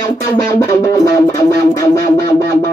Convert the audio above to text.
(no speech)